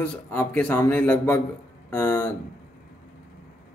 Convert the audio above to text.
आपके सामने लगभग।